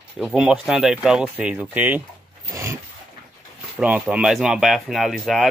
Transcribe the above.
Eu vou mostrando aí pra vocês, ok? Pronto, ó, mais uma baia finalizada.